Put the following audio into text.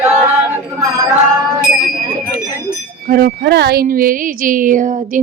खरोखर ऐनवेळी जी.